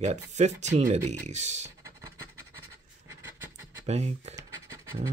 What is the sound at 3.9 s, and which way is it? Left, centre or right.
Speech, right.